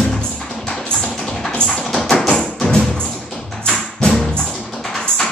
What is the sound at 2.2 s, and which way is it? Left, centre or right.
Music, centre.